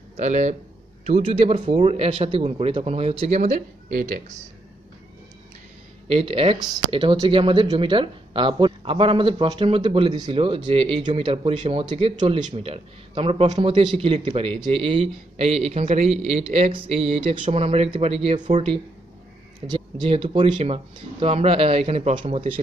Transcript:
তাহলে 2 যদি আবার 4 এর সাথে গুণ করি তখন হয় হচ্ছে গিয়ে আমাদের 8x। 8x এটা হচ্ছে গিয়ে আমাদের জমিটার। আবার আমাদের প্রশ্নের মধ্যে বলে দিছিল যে এই জমিটার পরিসীমা হচ্ছে গিয়ে 40 মিটার। তো আমরা প্রশ্ন মধ্যে এসে কি লিখতে পারি যে এই এখানকার এই 8x, এই 8x সমান আমরা লিখতে পারি গিয়ে 40, যেহেতু পরিসীমা। তো আমরা এখানে প্রশ্ন মধ্যে এসে।